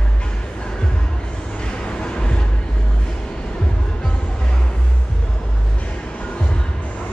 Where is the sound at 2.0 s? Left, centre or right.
Left.